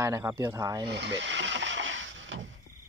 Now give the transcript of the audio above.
นะครับเที่ยวท้ายเนี่ยเบ็ด